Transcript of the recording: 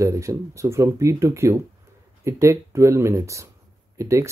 Direction. So from P to Q, it takes 12 minutes. It takes